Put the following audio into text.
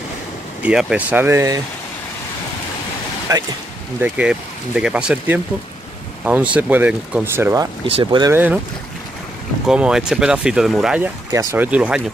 Y a pesar de que pase el tiempo, aún se pueden conservar y se puede ver, ¿no?, como este pedacito de muralla, que a saber tú los años.